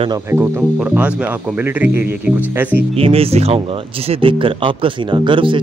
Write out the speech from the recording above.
मेरा नाम है गौतम और आज मैं आपको मिलिट्री एरिया की कुछ ऐसी इमेज दिखाऊंगा जिसे देखकर आपका सीना गर्व से।